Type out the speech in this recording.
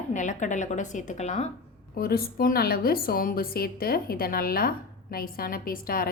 நிலக்கடலை கூட சேர்த்துக்கலாம். ஒரு ஸ்பூன் அளவு சோம்பு சேர்த்து இதை நல்லா நைஸான பேஸ்ட்டாக.